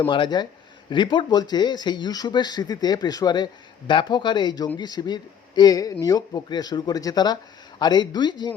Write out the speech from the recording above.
মারা যায়। রিপোর্ট বলছে সেই ইউসুফের স্মৃতিতে পেশোয়ারে ব্যাপক হারে এই জঙ্গি শিবির এ নিয়োগ প্রক্রিয়া শুরু করেছে তারা। আর এই দুই